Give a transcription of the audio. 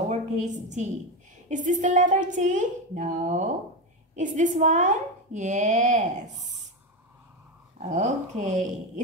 Lowercase t. Is this the letter T? No. Is this one? Yes. Okay.